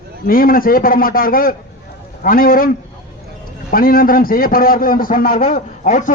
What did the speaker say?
நியமனம் செய்யப்பட மாட்டார்கள், அனைவரும் பணி நிரந்தரம் செய்யப்படுவார்கள் என்று சொன்னார்கள்.